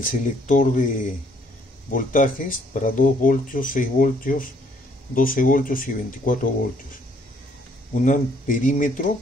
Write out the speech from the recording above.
Selector de voltajes para 2 voltios, 6 voltios, 12 voltios y 24 voltios. Un amperímetro